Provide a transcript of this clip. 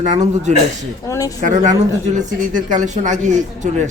আনন্দ জুয়েলার্সে, অনেক। কারণ আনন্দ জুয়েলার্সের ঈদের কালেকশন আগে চলে।